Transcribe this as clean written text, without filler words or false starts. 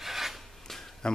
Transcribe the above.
And